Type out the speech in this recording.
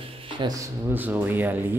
Сейчас вызвал я.